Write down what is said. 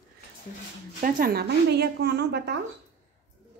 पहचान ना पाई भैया कौन हो बताओ।